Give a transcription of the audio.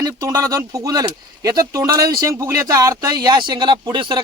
आणि तोंडाला जाऊन फुगून झाले. याचा तोंडाला येऊन शेंग फुगली याचा अर्थ या शेंगाला पुढे सरक.